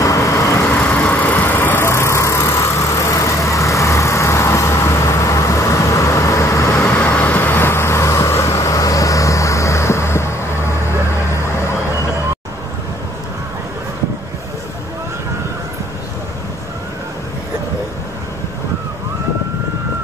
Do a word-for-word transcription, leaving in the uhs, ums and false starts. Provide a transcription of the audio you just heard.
(no speech)